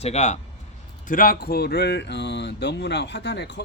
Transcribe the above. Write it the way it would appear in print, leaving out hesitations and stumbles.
제가 드라코를 너무나 화단에 커.